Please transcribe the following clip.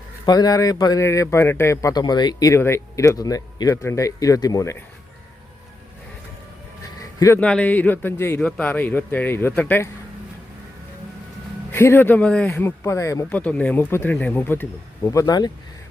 16, 17, 18, 19, 20, 21, 22, 23, 24, 25, 26, 27, 28, 29, 30, 31, 32, 33, 34.